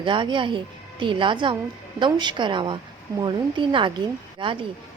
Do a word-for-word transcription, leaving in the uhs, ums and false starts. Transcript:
गावी आहे, तिला जाऊन दंश करावा. म्हणून ती नागिन निघाली.